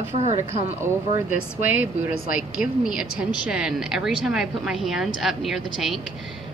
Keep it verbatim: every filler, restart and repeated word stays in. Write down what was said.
For her to come over this way. Buddha's like, give me attention. Every time I put my hand up near the tank,